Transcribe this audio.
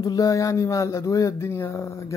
لله يعني مع الأدوية الدنيا.